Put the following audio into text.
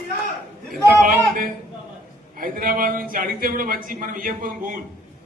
ఎంత బాగుంటే హైదరాబాద్ నుంచి అడిగితే కూడా వచ్చి మనం ఇయ్యకపోదాం భూములు.